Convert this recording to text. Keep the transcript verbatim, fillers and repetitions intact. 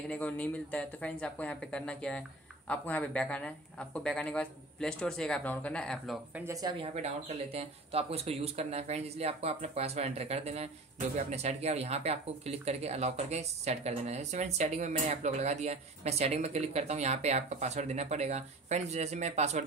देखने को नहीं मिलता है। तो फ्रेंड्स आपको यहाँ पे करना क्या है, आपको यहाँ पे बैक आना है। आपको बैक आने के बाद प्ले स्टोर से एक ऐप डाउनलोड करना है, app lock. Friends जैसे आप यहाँ पे डाउनलोड कर लेते हैं तो आपको इसको यूज़ करना है फ्रेंड्स, इसलिए आपको अपना पासवर्ड एंटर कर देना है जो भी आपने सेट किया, और यहाँ पे आपको क्लिक करके अलाउ करके सेट कर देना है। जैसे फ्रेंड्स सेटिंग में मैंने ऐप लॉक लगा दिया है, मैं सेटिंग में क्लिक करता हूँ, यहाँ पे आपका पासवर्ड देना पड़ेगा। फ्रेंड्स जैसे मैं पासवर्ड।